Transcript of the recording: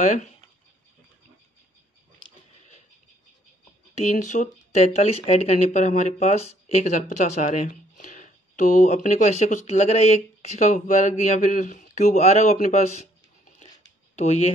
है। 343 ऐड करने पर हमारे पास 1050 आ रहे हैं। तो अपने को ऐसे कुछ लग रहा है ये किसी का वर्ग या फिर क्यूब आ रहा हो अपने पास, तो ये।